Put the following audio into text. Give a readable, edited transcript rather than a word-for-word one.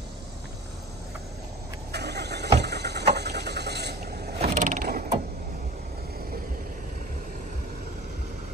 (no speech)